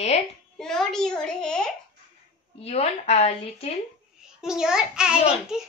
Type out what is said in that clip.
Head. Nod your head. Yawn a little. Yawn a little.